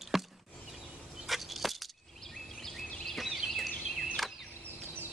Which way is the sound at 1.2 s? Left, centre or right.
Centre.